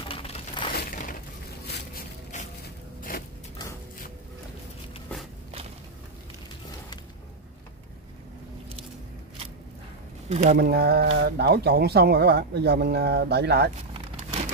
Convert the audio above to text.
Bây giờ mình đảo trộn xong rồi các bạn, bây giờ mình đậy lại.